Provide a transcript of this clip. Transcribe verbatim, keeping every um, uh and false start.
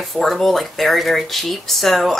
Affordable, like very, very cheap. So